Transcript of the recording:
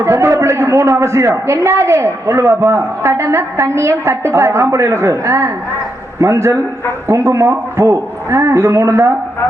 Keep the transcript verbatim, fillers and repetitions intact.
பொம்பளை பிள்ளைக்கு மூணு அவசியம். என்னது? சொல்லு பாப்பா. கடமை, கண்ணியம், கட்டுப்பாடு. ஆம்பளைகளுக்கு ஆ. மஞ்சள், குங்குமம், பூ. ஆ. இது மூணு தான்.